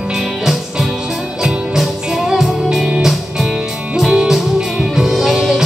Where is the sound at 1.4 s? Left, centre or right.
Centre.